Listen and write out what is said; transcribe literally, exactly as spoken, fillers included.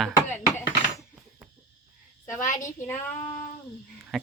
เพื่อนแท้ สบายดีพี่น้อง